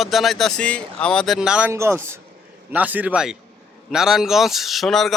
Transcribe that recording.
জানাইতাছি আমাদের নারায়ণগঞ্জ নাসির ভাই, নারায়ণগঞ্জ সোনারগাঁও।